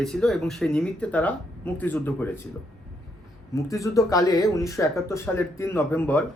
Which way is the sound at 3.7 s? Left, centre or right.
Centre.